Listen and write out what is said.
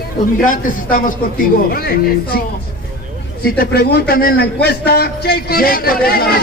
Los migrantes estamos contigo. Si te preguntan en la encuesta, Jacob es la.